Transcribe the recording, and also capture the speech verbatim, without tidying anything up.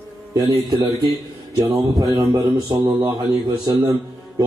Yana aytdilarki, janobi payg'ambarimiz sollallohu alayhi vasallam.